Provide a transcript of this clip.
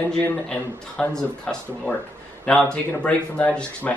Engine and tons of custom work. Now I'm taking a break from that just because my